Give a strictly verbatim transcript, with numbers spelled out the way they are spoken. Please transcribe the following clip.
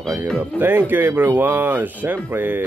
Kahirap. Thank you everyone. Siyempre.